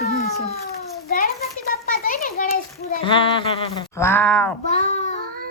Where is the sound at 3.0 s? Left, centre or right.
Centre.